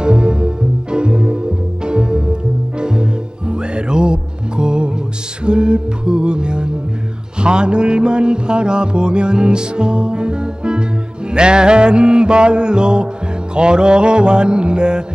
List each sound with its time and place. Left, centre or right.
0.0 s music: right
5.4 s mantra: right
7.3 s music: right